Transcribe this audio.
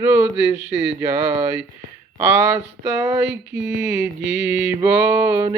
দেশে যাই, আজ তাই কি জীবনে।